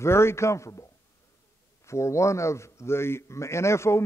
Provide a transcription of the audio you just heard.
Very comfortable for one of the NFO.